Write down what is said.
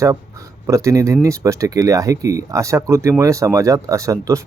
प्रतिनिधींनी स्पष्ट केले आहे की अशा कृतीमुळे समाजात असंतोष.